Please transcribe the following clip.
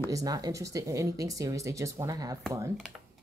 Is not interested in anything serious. They just want to have fun.